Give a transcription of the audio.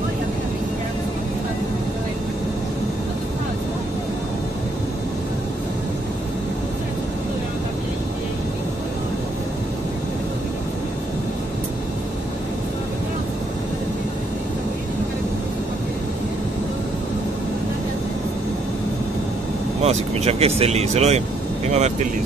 Mo si comincia, questa è l'isola, prima parte dell'isola.